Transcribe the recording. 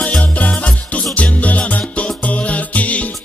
Y otra más, tú surtiendo el anaco por aquí.